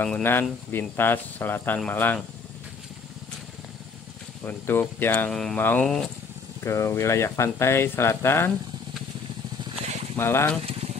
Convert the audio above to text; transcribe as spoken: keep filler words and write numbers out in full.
Pembangunan Lintas Selatan Malang. Untuk yang mau ke wilayah pantai selatan Malang.